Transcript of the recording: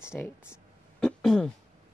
States.